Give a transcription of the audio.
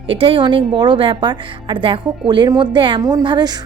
এটাই অনেক বড় ব্যাপার। আর দেখো কোলের মধ্যে এমনভাবে।